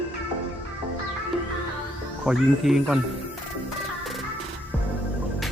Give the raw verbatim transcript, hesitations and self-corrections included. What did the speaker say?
ขอยิงทีก่อน